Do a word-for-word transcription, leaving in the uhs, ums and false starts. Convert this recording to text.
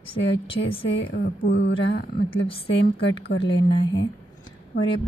इसे अच्छे से पूरा मतलब सेम कट कर लेना है। और ये।